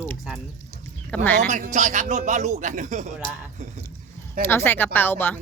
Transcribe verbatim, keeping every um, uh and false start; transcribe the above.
ลูกฉัน กับหมานะ โอ้มันช่อยขับรถบ่ลูกนั่น โบรา เอาใส่กระเป๋าบ่